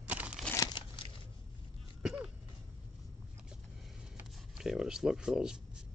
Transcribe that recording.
Okay, we'll just look for those.